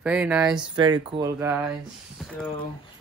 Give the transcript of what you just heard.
Very nice, very cool, guys. So.